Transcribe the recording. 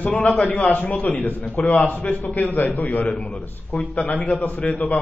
その中には足元にですね、これはアスベスト建材と言われるものです。こういった波形スレート板。